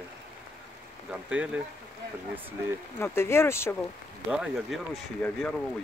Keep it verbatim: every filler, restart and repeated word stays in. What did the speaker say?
гантели, принесли. Ну, ты верующий был? Да, я верующий, я веровал.